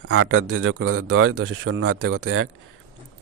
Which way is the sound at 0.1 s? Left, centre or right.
Right.